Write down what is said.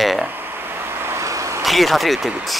消えさせる手口。